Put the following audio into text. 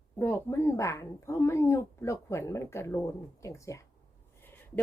ดอกมันบาน พอมันยุบแล้วขวัญมันก็โลนจั่งซี้